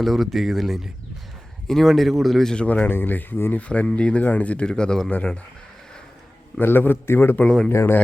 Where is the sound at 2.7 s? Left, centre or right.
Left.